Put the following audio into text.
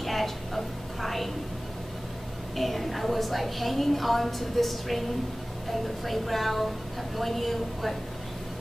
Edge of crying. And I was like hanging on to this string in the playground, have no idea what.